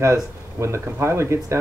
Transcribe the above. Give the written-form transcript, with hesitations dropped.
Because when the compiler gets down